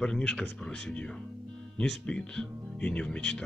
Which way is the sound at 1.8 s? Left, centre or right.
Centre.